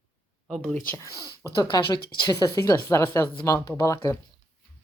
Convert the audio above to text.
Обличчя. Ото кажуть, щось я сиділа, зараз я з вами побалакаю.